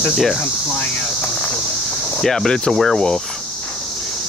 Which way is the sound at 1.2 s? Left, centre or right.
Left.